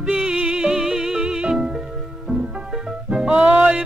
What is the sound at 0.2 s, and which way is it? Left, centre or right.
Music, centre.